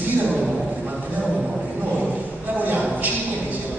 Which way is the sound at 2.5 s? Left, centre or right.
Right.